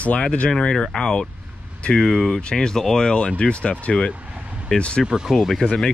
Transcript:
Slide the generator out to change the oil and do stuff to it is super cool because it makes